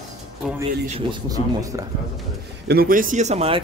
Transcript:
Vamos ver ali, deixa eu ver se consigo mostrar. Eu não conhecia essa marca.